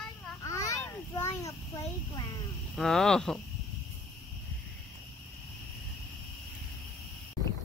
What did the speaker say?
I'm drawing a playground. Oh.